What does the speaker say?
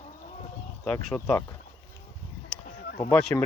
Так що так. Побачимо.